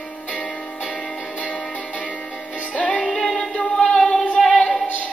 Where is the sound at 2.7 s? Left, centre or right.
Left.